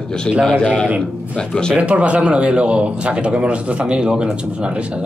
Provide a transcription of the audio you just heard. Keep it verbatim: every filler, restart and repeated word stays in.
Yo soy más ya la explosión. Pero es por pasármelo bien luego, o sea, que toquemos nosotros también y luego que nos echemos una risa.